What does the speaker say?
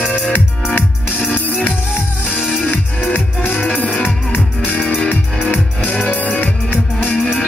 君を傷つけたくない。言葉に。